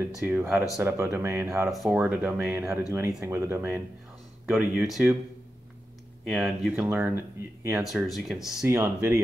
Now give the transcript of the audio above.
To how to set up a domain, how to forward a domain, how to do anything with a domain, go to YouTube and you can learn answers you can see on video.